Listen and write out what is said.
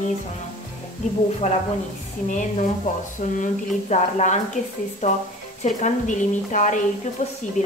Sono di bufala, buonissime, non posso non utilizzarla, anche se sto cercando di limitare il più possibile.